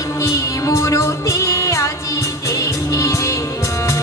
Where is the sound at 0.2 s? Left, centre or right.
Left.